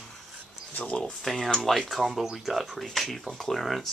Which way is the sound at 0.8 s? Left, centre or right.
Left.